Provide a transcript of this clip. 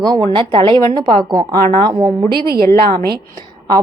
உன்னை தலைவன்னு பார்க்கும். ஆனால் உன் முடிவு எல்லாமே.